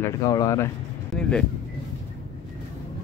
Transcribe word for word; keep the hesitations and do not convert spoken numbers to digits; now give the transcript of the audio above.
लड़का उड़ा रहा है। नहीं ले।